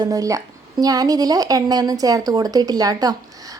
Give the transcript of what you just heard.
ഒന്നുമില്ല. ഞാനിതിൽ എണ്ണയൊന്നും ചേർത്ത് കൊടുത്തിട്ടില്ല കേട്ടോ.